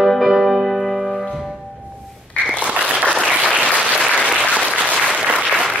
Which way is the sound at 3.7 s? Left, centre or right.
Right.